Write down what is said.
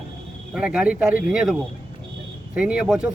তারা গাড়ি তাড়ি ভেঙে দেবো, সেই নিয়ে বছর।